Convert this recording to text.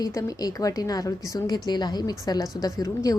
इथं मी एक वाटी नारळ किसून घेतलेला आहे, मिक्सरला सुद्धा फिरून घेऊ.